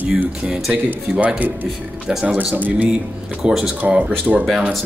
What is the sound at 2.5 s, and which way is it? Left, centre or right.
Speech, right.